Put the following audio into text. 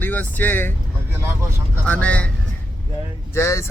દિવસ છે અને જય.